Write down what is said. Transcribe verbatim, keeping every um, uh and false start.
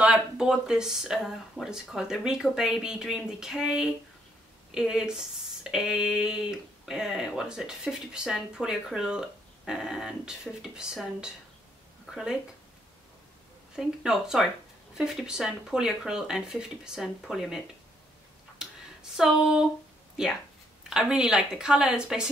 I bought this, uh, what is it called? The Rico Baby Dream D K. It's a, uh, what is it, fifty percent polyacryl and fifty percent acrylic, I think. No, sorry, fifty percent polyacryl and fifty percent polyamide. So yeah, I really like the color. It's basically